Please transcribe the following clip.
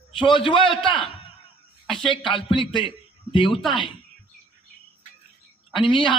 सोज्वळता असे काल्पनिक देवता आहे. आणि मी हा.